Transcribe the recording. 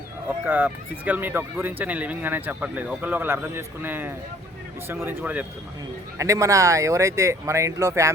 ఒక్క physical meet ఒక్క గురించే నేను లివింగ్ అనే చెప్పట్లేదు, ఒకళ్ళు ఒకళ్ళు అర్థం చేసుకునే విషయం గురించి కూడా చెప్తున్నా. అంటే మన ఎవరైతే మన ఇంట్లో ఫ్యామిలీ.